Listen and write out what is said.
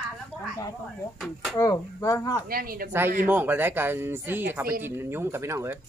เออ ได้ฮะ แนวนี้เดี๋ยว ใส่อีโม่งไปได้กันซี่เข้าไปกินยุงกับพี่น้องเอ้ย